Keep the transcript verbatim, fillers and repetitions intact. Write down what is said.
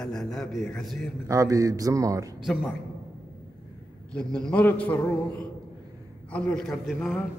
لا لا، بغزير. آه، بزمار. بزمار. لما مرض فروخ قال له الكاردينال.